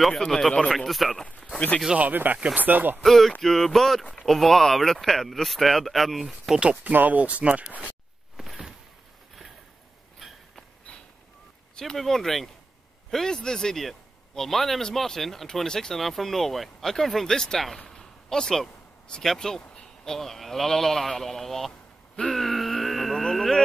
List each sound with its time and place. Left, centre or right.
0.1 s a man's voice: centre
0.7 s speech: centre
2.0 s speech: right
3.0 s a man's voice: centre
6.5 s speech: centre
6.8 s speech: right
8.4 s a sound: centre
10.1 s a sound: centre
12.0 s a man's voice: centre
16.0 s speech: centre
17.8 s a sound: centre
19.2 s a man's voice: centre
22.3 s a sound: centre